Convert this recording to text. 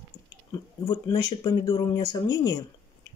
Вот насчет помидора у меня сомнения.